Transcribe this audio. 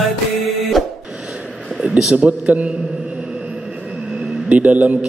Disebutkan di dalam